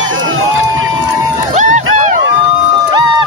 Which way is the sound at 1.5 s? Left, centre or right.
Right.